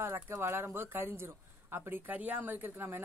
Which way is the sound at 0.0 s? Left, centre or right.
Right.